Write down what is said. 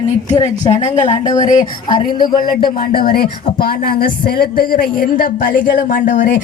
நிற்கிற ஜனங்கள் ஆண்டவரே அறிந்து கொள்ளட்டும் ஆண்டவரே. அப்பா, நாங்க செலுத்துகிற எந்த பலிகளும் ஆண்டவரே.